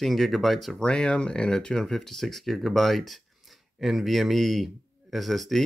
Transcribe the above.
gigabytes of RAM and a 256 gigabyte NVMe SSD.